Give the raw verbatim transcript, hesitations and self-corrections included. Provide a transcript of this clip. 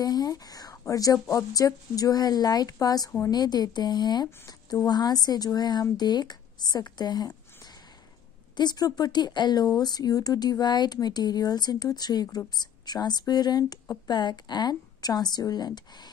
हैं और जब ऑब्जेक्ट जो है लाइट पास होने देते हैं तो वहाँ से जो है हम देख सकते हैं। This property allows you to divide materials into three groups: transparent, opaque and translucent.